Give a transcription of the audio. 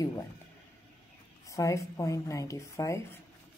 Q1. 5.95.